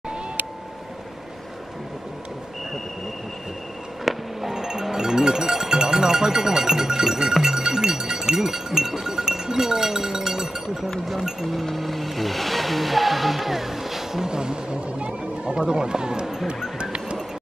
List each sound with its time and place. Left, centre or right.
4.0 s a sound: centre
4.6 s speech: centre
11.6 s music: centre
14.2 s speech: right